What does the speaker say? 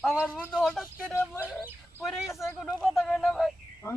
আমার বন্ধু হঠাৎ করে পড়ে গেছে, কোনো কথা কয় না ভাই।